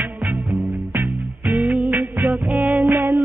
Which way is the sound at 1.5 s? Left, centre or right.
Right.